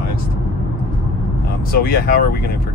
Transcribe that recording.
So yeah, how are we going to